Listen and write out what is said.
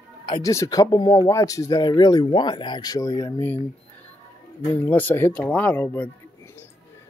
I just a couple more watches that I really want, actually. I mean, unless I hit the lotto, but.